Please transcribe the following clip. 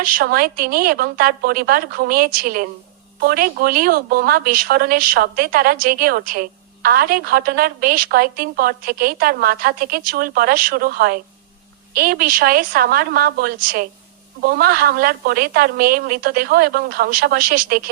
সময় তিনি এবং তার পরিবার ঘুমিয়ে ছিলেন। পরে গুলি ও বোমা বিস্ফোরণের শব্দে তারা জেগে ওঠে। আর এ ঘটনার বেশ কয়েকদিন পর থেকেই তার মাথা থেকে চুল পড়া শুরু হয়। এ বিষয়ে সামার মা বলছে, বোমা হামলার পরে তার মেয়ে মৃতদেহ এবং ধ্বংসাবশেষ দেখে।